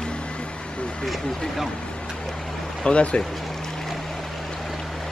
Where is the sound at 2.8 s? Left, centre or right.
Left.